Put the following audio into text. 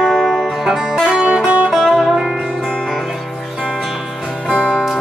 (no speech)